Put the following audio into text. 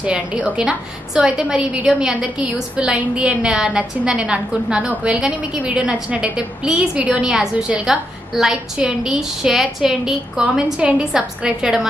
చేయండి, ఓకేనా? సో అయితే మరి ఈ వీడియో మీ అందరికీ యూస్ఫుల్ అయింది అండ్ నచ్చిందని నేను అనుకుంటున్నాను. ఒకవేళ కానీ మీకు ఈ వీడియో నచ్చినట్టయితే ప్లీజ్ వీడియోని యాజ్ యూజువల్గా లైక్ చేయండి, షేర్ చేయండి, కామెంట్ చేయండి, సబ్స్క్రైబ్ చేయడం.